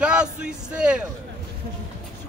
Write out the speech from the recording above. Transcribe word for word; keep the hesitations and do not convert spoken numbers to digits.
Часу і сили.